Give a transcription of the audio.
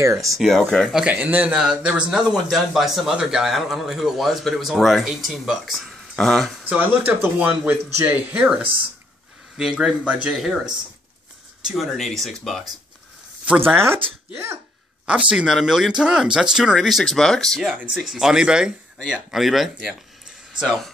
Harris. Yeah, okay. Okay, and then there was another one done by some other guy. I don't know who it was, but it was only like $18. Uh-huh. So I looked up the one with Jay Harris, the engraving by Jay Harris, $286. For that? Yeah. I've seen that a million times. That's $286? Yeah, and 60 cents. On eBay? Yeah. On eBay? Yeah. So.